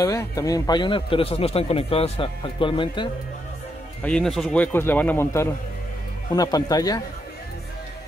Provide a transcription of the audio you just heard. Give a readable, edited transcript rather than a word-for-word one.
También Pioneer, pero esas no están conectadas actualmente. Ahí en esos huecos le van a montar una pantalla.